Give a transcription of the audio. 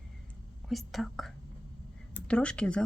Ось так. Трошки.